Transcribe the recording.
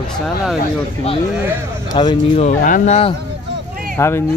Roxana, ha venido Tilín, ha venido Ana, ha venido.